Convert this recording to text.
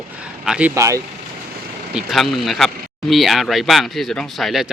อธิบายอีกครั้งหนึ่งนะครับ มีอะไรบ้างที่จะต้องใส่และจะ